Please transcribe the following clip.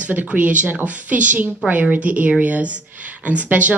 For the creation of fishing priority areas and special